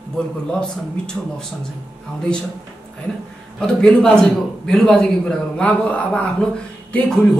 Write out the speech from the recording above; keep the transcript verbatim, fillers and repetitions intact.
बोलको लभ सङ, मिठो लभ सङ चाहिँ आउँदैछ होइन। अथवा भेलु बाजेको भेलु बाजेको कुरा गरौँ, उहाँको अब आफ्नो केही खुबी।